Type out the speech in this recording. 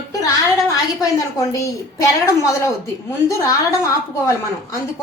జుట్టు రాలడం ఆగిపోయింది అనుకోండి, పెరగడం మొదలవుద్ది. ముందు రాలడం ఆపుకోవాలి మనం.